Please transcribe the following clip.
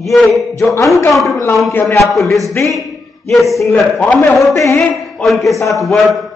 ये जो uncountable noun की हमने आपको लिस्ट दी, ये सिंगुलर फॉर्म में होते हैं और इनके साथ वर्ब।